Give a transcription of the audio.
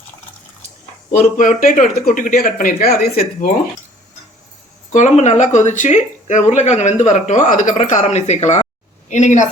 ஒரு பொட்டேட்டோ எடுத்து குட்டி குட்டியாக கட் பண்ணியிருக்கேன், அதையும் சேர்த்துப்போம். குழம்பு நல்லா கொதிச்சு உருளைக்கிழங்கு வெந்து வரட்டும். அதுக்கப்புறம் காராமணி சேர்க்கலாம். இன்றைக்கி நான்